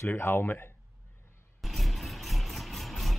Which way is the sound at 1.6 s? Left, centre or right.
Centre.